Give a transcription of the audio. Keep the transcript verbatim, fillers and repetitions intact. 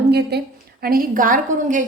घेते आणि ही गार करून घ्यायची.